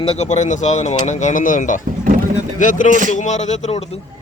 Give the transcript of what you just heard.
എന്നൊക്കെ പറയുന്ന സാധനമാണ് കാണുന്നത് കണ്ടോ. ഇത് എത്ര കൊടുത്തു കുമാർ? ഇത് എത്ര കൊടുത്തു?